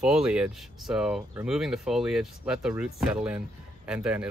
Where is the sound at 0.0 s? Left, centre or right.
Centre.